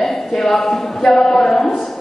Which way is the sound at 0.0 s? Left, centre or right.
Centre.